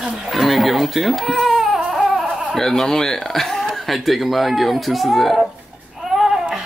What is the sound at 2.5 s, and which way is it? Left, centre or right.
Speech, centre.